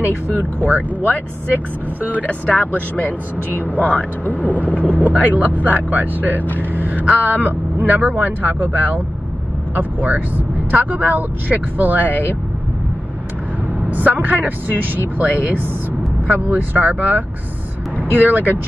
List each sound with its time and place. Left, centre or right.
0.0 s speech: right
0.8 s speech: left
1.5 s speech: right
2.1 s speech: left
3.4 s speech: right
3.8 s speech: left
4.8 s speech: right
6.7 s vehicle: right
7.2 s speech: right
13.7 s speech: right